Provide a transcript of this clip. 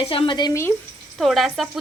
त्याच्यामध्ये मी थोडासा.